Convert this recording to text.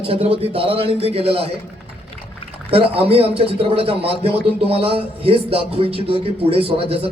छत्रपती ताराराणींनी केलेला आहे. तर आम्ही आमच्या चित्रपटाच्या माध्यमातून तुम्हाला हेच दाखवू इच्छितो की पुढे स्वराज्याचं.